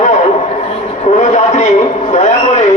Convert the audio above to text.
কোনো যাত্রী দয়া করে।